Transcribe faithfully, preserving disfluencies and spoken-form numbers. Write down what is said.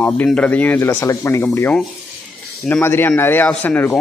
அப்படின்றதையும் இதில் செலக்ட் பண்ணிக்க முடியும். இந்த மாதிரியான நிறைய ஆப்ஷன் இருக்கும்.